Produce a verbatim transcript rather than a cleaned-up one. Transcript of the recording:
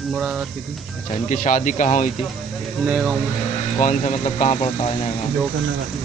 मुरादाबाद की थी। अच्छा, इनकी शादी कहाँ हुई थी? नए गाँव में। कौन सा, मतलब कहाँ पड़ता है नया गाँव?